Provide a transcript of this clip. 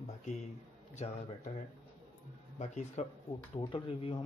बाकी ज़्यादा बेटर है। बाकी इसका टोटल रिव्यू हम।